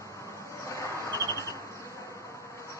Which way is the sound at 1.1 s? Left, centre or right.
Left.